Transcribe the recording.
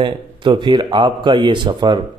तो फिर आपका ये सफ़र।